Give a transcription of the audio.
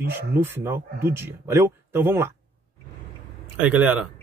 No final do dia. Valeu? Então vamos lá. Aí, galera.